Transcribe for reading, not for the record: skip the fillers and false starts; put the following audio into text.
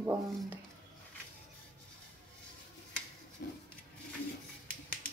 బాగుంది.